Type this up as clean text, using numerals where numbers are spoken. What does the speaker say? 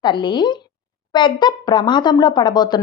తల్లి, పెద్ద ప్రమాదంలో పడబోతున్నా.